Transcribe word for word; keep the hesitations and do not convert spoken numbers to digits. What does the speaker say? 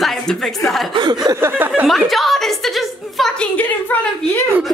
I have to fix that. My job is to just fucking get in front of you.